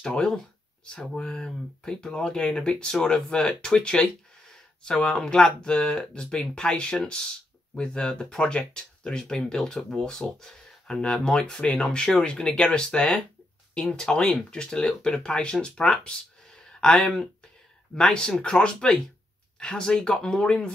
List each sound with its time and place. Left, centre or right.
0.0 s speech: left